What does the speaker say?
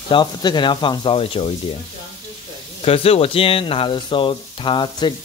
这可能要放稍微久一点。可是我今天拿的时候，它这。